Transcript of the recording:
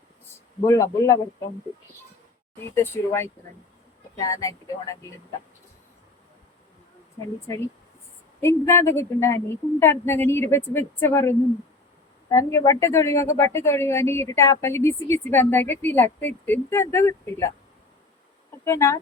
ಬೊಲ್ಲ ಬೊಲ್ಲ ಬರ್ತಾ ಉಂಟು. ಶೀತ ಶುರುವಾಯ್ತು ನನಗೆ. ಫ್ಯಾನ್ ಹಾಕಿದೆ ಒಣಗಲಿ ಅಂತ. ಚಳಿ ಚಳಿ. ಎಂತಾದ ಗೊತ್ತುಂಟ, ನಾನಿ ಕುಂಟಾರ್ದಾಗ ನೀರು ಬೆಚ್ಚ ಬೆಚ್ಚ ಬರೋದು. ನನಗೆ ಬಟ್ಟೆ ತೊಳೆಯುವಾಗ ಬಟ್ಟೆ ತೊಳೆಯುವ ನೀರು ಟ್ಯಾಪಲ್ಲಿ ಬಿಸಿ ಬಿಸಿ ಬಂದಾಗೆ ಫೀಲ್ ಆಗ್ತಾ ಇತ್ತು. ಎಂತ ಅಂತ ಗೊತ್ತಿಲ್ಲ. ಅಥವಾ ನಾನು.